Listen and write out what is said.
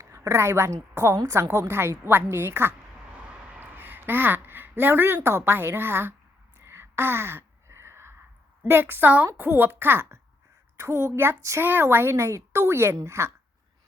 รายวันของสังคมไทยวันนี้ค่ะ นะคะแล้วเรื่องต่อไปนะคะ เด็ก2 ขวบค่ะ ถูกยัดแช่ไว้ในตู้เย็นค่ะ